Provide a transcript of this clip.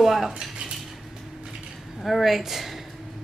While. All right.